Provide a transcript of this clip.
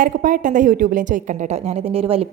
കുപ്പായിട്ട് എന്താ യൂട്യൂബിലും ചോദിക്കണ്ട കേട്ടോ. ഞാനിതിന്റെ ഒരു വലിപ്പം.